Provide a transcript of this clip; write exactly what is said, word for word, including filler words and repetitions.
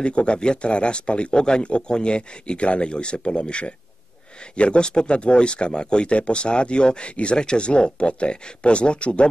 Velikoga vjetra raspali oganj oko nje i grane joj se polomiše. Jer Gospod nad vojskama koji te je posadio izreče zlo po te, po zloću doma.